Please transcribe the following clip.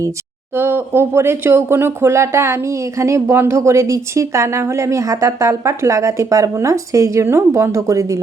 নিয়েছি। তো ওপরে চৌকোনো খোলাটা আমি এখানে বন্ধ করে দিচ্ছি, তা না হলে আমি হাতার তালপাট লাগাতে পারবো না, সেই জন্য বন্ধ করে দিলাম।